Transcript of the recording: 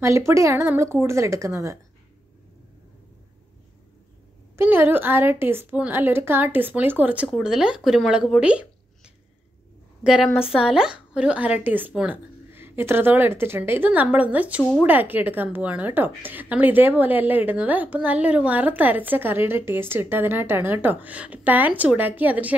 മല്ലിപ്പൊടിയാണ് നമ്മൾ കൂടുതൽ എടുക്കുന്നത്. പിന്നെ ഒരു അര ടീസ്പൂൺ അല്ല ഒരു കാ ടീസ്പൂണിൽ കുറച്ച് കൂടുതൽ കുരുമുളക് പൊടി, ഗരം മസാല ഒരു അര ടീസ്പൂണ് ഇത്രത്തോളം എടുത്തിട്ടുണ്ട്. ഇത് നമ്മളൊന്ന് ചൂടാക്കി എടുക്കാൻ പോവാണ് കേട്ടോ. നമ്മൾ ഇതേപോലെയല്ല ഇടുന്നത്. അപ്പം നല്ലൊരു വറുത്തരച്ച കറിയുടെ ടേസ്റ്റ് കിട്ടും, അതിനായിട്ടാണ് കേട്ടോ. പാൻ ചൂടാക്കി അതിന്.